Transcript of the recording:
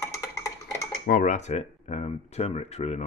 While we're at it, turmeric's really